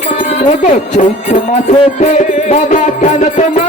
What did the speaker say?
ওগো চৈত্র মাসেতে বাবা কেন তোমার।